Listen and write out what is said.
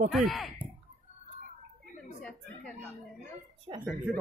Monter.